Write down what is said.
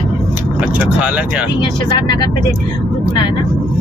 अच्छा, खाला क्या? यहाँ शहजाद नगर पे रुकना है ना।